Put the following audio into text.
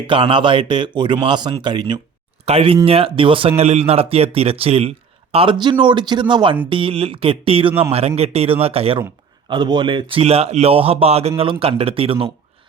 കാണാതായിട്ട് ഒരു മാസം കഴിഞ്ഞു. കഴിഞ്ഞ ദിവസങ്ങളിൽ നടത്തിയ തിരച്ചിലിൽ അർജുൻ ഓടിച്ചിരുന്ന വണ്ടിയിൽ കെട്ടിയിരുന്ന മരം കെട്ടിയിരുന്ന കയറും അതുപോലെ ചില ലോഹഭാഗങ്ങളും കണ്ടെടുത്തിരുന്നു.